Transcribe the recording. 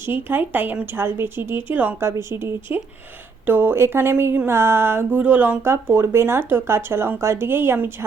খাই, তাই আমি ঝাল বেশি দিয়েছি, লঙ্কা বেশি দিয়েছি। তো এখানে আমি গুঁড়ো লঙ্কা পড়বে না, তো কাঁচা লঙ্কা দিয়েই আমি ঝাল।